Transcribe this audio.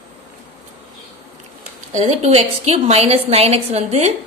அதாவது 2x cube minus 9x வந்து.